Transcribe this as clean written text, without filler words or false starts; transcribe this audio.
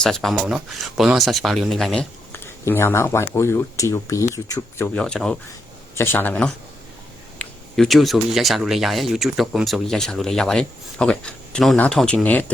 Search bar မဟုတ်နော်။ပုံတော့ search bar လေးကိုနှိပ်လိုက်မယ်ဒီနေရာမှာ YOUTUB YouTube ဆိုပြီးတော့ကျွန်တော်တို့ရိုက်ရှာလိုက်မယ်နော်။ YouTube ဆိုပြီးရိုက်ရှာလို့လည်းရရဲ youtube.com ဆိုပြီးရိုက်ရှာလို့လည်းရပါတယ်ဟုတ်ကဲ့ကျွန်တော်နားထောင်ခြင်းနဲ့။